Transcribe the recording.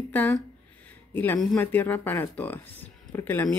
Y la misma tierra para todas, porque la mía